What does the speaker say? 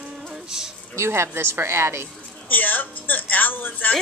You have this for Addie. Yep. Adeline's.